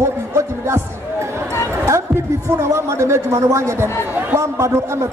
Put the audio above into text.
Hɔ bi odi mi dase. NPP fo na wama dɛm adwuma no wanyɛ dɛm wamba do ɛma.